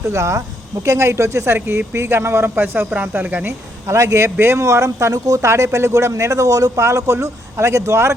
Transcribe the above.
ముఖ్యంగా ఇటు వచ్చేసరికి పి గన్నవరం పరిసర ప్రాంతాలు కానీ, అలాగే భీమవరం, తణుకు, తాడేపల్లిగూడెం, నిడదవోలు, పాలకొల్లు, అలాగే